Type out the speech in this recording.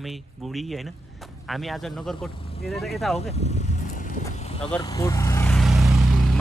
बुढी होइन। हामी आज नगरकोट यता हो क्या, नगरकोट।